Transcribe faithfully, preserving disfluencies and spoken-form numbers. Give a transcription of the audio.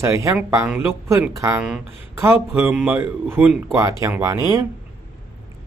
ใส่แห้งปังลุกเพื่อนคังเข้าเพิ่มมาหุ่นกว่าเทียงวานี้。